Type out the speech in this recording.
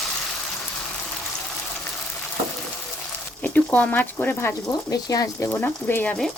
একটু কম আঁচ করে ভাজবো, বেশি আঁচ দেবো না, পুড়ে যাবে।